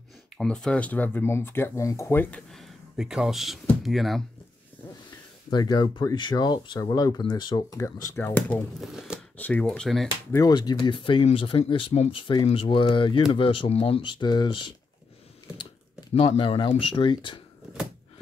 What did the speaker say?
On the first of every month, get one quick because, you know, they go pretty sharp. So we'll open this up, get my scalpel, see what's in it. They always give you themes. I think this month's themes were Universal Monsters, Nightmare on Elm Street,